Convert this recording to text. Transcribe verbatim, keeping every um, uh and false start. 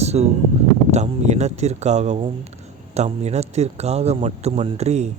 இயேசு தம் இனத்திற்காகவும் தம் இனத்திற்காக மட்டுமன்றி.